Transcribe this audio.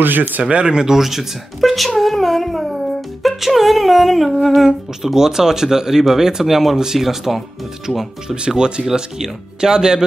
Odužit ću se, veruj mi, odužit ću se. Pošto Goca hoće da riba veca, onda ja moram da se igram s tom, da te čuvam, pošto bi se Goca igrala s Kirom. Ćao, debeli.